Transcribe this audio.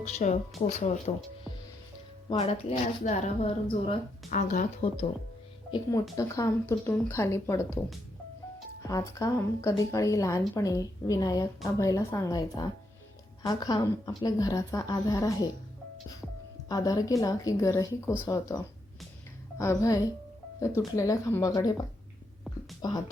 वृक्ष कोसळतो. वाड्यातल्याच दारावर जोरात आघात होतो. एक मोठं खांब तुटून खाली पडतो. हाच खांब कधीकाळी लहानपणी विनायक अभयला सांगायचा, हा खांब आपल्या घराचा आधार आहे. आधार गेला की घरही कोसळतं. अभय त्या तुटलेल्या खांबाकडे पाहतो.